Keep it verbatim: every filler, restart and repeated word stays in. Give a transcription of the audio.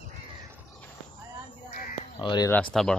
और ये रास्ता बढ़ा।